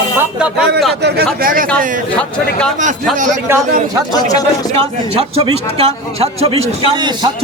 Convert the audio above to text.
পাবদা পাবদা 700 টাকা, 700 টাকা, 700 টাকা, 700 টাকা, 10 টাকা, 720 টাকা, 720 টাকা, 700।